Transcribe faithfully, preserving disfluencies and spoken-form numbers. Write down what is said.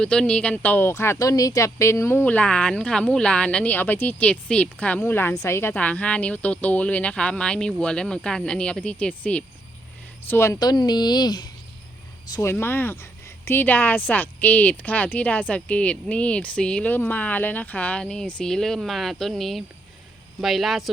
ดูต้นนี้กันต่อค่ะ ต้นนี้จะเป็นมู่หลานค่ะ มู่หลาน อันนี้เอาไปที่เจ็ดสิบค่ะ มู่หลานไซส์กระถางห้านิ้วโตๆเลยนะคะ ไม้มีหัวแล้วเหมือนกัน อันนี้เอาไปที่เจ็ดสิบ ส่วนต้นนี้ สวยมากธิดาสะเกตค่ะธิดาสะเกตนี่สีเริ่มมาแล้วนะคะ นี่สีเริ่มมาต้นนี้ ใบล่าสุด